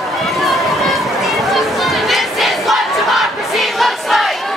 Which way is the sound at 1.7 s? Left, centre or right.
Centre.